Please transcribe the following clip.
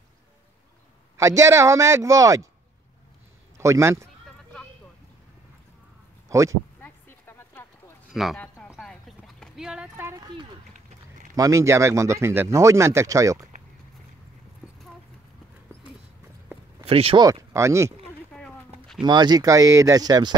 Hát gyere, ha megvagy! Hogy ment? Hogy? Megszívtam a traktort. Na. Sétáltam a pálya közepén. Violettára kívül. Majd mindjárt megmondok mindent. Na, hogy mentek, csajok? Friss volt? Annyi? Mazsika édesem.